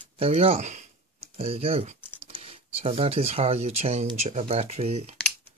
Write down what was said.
There we are. There you go. So that is how you change a battery.